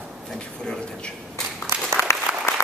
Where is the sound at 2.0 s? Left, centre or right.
Left.